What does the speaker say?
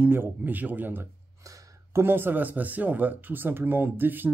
Numéros, mais j'y reviendrai. Comment ça va se passer? On va tout simplement définir.